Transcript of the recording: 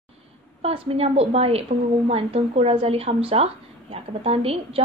PAS menyambut baik pengumuman Tengku Razaleigh Hamzah yang akan bertanding.